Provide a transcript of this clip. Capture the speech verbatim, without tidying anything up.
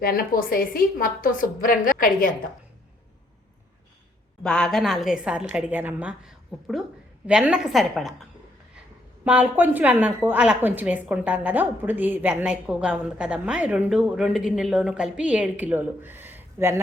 వెన్న పోసేసి మొత్తం శుభ్రంగా కడిగేద్దాం. బాగా నాలుగైదు సార్లు కడిగానమ్మా. ఇప్పుడు వెన్నకు సరిపడా మామూలు కొంచెం వెన్న అనుకో, అలా కొంచెం వేసుకుంటాం కదా. ఇప్పుడు వెన్న ఎక్కువగా ఉంది కదమ్మా, రెండు రెండు గిన్నెల్లోనూ కలిపి ఏడు కిలోలు వెన్న.